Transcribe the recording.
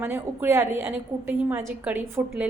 उकळी आली आणि कुठेही माझी कढी फुटलेली.